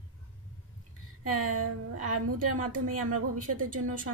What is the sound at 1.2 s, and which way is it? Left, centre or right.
A woman's voice, right.